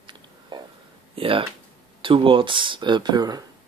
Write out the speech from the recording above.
Yeah, 2 watts per.